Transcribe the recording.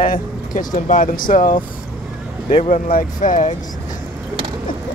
Catch them by themselves. They run like fags.